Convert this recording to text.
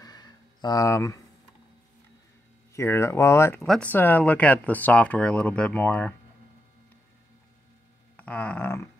Here, well, let's look at the software a little bit more.